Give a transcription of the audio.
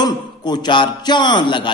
को चार चांद लगा।